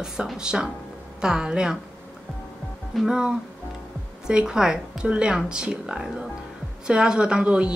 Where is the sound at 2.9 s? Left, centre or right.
Centre.